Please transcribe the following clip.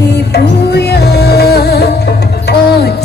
Puyeng.